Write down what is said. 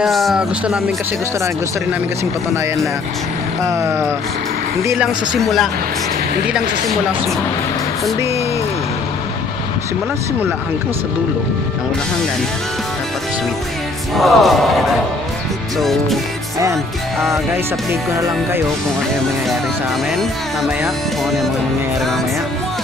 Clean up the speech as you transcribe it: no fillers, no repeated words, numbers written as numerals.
Gusto rin namin kasing patunayan na hindi lang sa simula sweet, kundi simula simula hanggang sa dulo ng walang hanggan, dapat sweet. So, ayan, guys, update ko na lang kayo kung ano yung mangyayari sa amin mamaya, kung ano yung mga mangyayari mamaya.